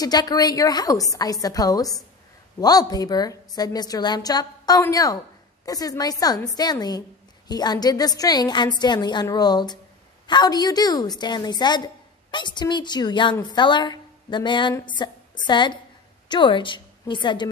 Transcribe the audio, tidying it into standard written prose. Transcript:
To decorate your house, I suppose. Wallpaper, said Mr. Lambchop. Oh, no. This is my son, Stanley. He undid the string and Stanley unrolled. How do you do, Stanley said. Nice to meet you, young feller, the man said. George, he said to